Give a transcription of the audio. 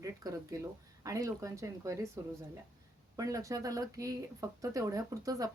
Update करत गेलो आणि लोकांच्या एन्क्वायरी सुरू झाल्या. पण लक्षात आलं की फक्त तेवढ्यापुरतंच.